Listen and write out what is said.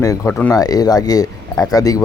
ঘটনা এর আগে একাধিক।